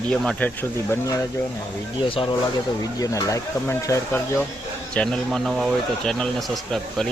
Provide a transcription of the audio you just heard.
વિડીયોમાં ઠેઠ સુધી બન્યા રહેજો અને વિડીયો સારો લાગે તો વિડીયોને like, comment, share કરજો. ચેનલમાં નવા હોય તો ચેનલને સબસ્ક્રાઈબ કરી.